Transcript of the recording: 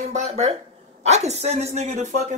Bot, bro. I can send this nigga to fucking.